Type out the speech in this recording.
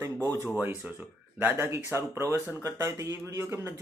તમે બહુ જોવા ઈચ્છો છો. દાદા કંઈક સારું પ્રવચન કરતા હોય તો એ વિડીયો કેમ નથી?